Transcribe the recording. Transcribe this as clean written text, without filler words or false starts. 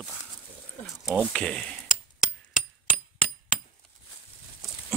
오케이.